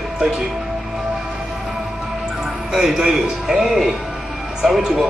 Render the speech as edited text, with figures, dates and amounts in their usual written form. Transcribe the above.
Thank you. Hey, David. Hey, sorry to